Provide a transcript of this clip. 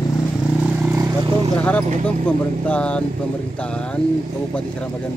Katong berharap katong pemerintahan Kabupaten Seram Bagian.